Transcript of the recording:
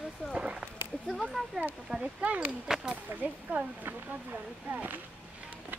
そう。ウツボカズラとかでっかいの見たかった。でっかいウツボカズラ見たい。